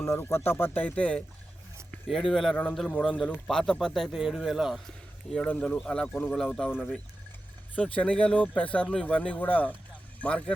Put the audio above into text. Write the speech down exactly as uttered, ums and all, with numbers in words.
ఉన్నారు. కొత్త పత్తి అయితే ఏడు వేల రెండు వందలు, మూడు వందలు, పాత పత్తి అయితే ఏడు వేల ఏడు వందలు అలా కొనుగోలు అవుతూ ఉన్నవి. సో శనగలు, పెసర్లు ఇవన్నీ కూడా మార్కెట్.